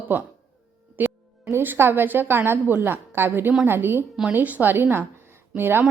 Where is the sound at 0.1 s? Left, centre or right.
Right.